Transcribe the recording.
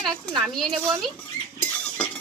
একটু নামিয়ে নেব আমি।